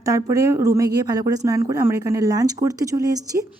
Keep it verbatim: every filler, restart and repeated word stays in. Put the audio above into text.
তারপরে রুমে গিয়ে ভালো করে স্নান করে আমরা এখানে লাঞ্চ করতে চলে এসেছি।